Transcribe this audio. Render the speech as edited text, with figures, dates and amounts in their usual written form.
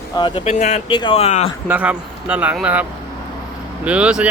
จะเป็นงาน XLR นะครับด้านหลังนะครับ หรือสัญญา